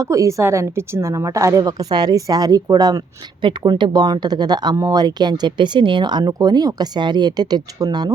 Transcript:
నాకు ఈసారి అనిపించింది అనమాట, అరే ఒకసారి శారీ కూడా పెట్టుకుంటే బాగుంటుంది కదా అమ్మవారికి అని చెప్పేసి నేను అనుకొని ఒక శారీ అయితే తెచ్చుకున్నాను.